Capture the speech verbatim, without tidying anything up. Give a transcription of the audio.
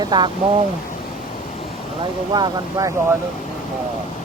ตากโมง อะไรก็ว่ากันไป ซอยแล้ว